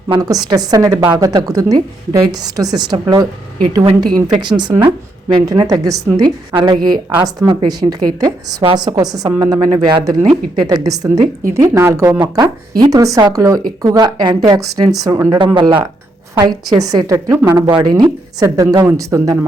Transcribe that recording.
మనకు స్ట్రెస్ అనేది బాగా తగ్గుతుంది. డైజెస్టివ్ సిస్టంలో ఎటువంటి ఇన్ఫెక్షన్స్ ఉన్నా వెంటనే తగ్గిస్తుంది. అలాగే ఆస్తమా పేషెంట్కి అయితే శ్వాసకోశ సంబంధమైన వ్యాధుల్ని ఇట్టే తగ్గిస్తుంది. ఇది నాలుగవ మొక్క. ఈ తులసి ఆకులో ఎక్కువగా యాంటీ ఆక్సిడెంట్స్ ఉండడం వల్ల ఫైట్ చేసేటట్లు మన బాడీని సిద్ధంగా ఉంచుతుంది.